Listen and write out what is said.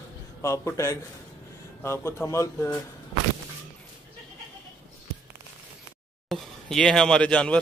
आपको टैग, आपको थंबनेल। ये है हमारे जानवर।